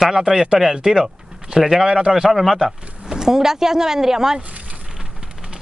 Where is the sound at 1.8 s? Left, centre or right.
Centre.